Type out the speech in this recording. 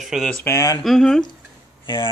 For this band? Mm-hmm. Yeah.